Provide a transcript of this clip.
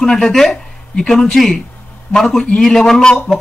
చూసుకున్నట్లయితే ఇక్కడ నుంచి మనకు ఈ లెవెల్లో.